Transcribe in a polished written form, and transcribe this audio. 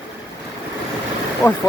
โอ้ยฝ